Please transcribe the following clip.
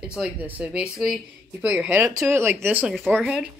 It's like this. So basically, you put your head up to it like this on your forehead.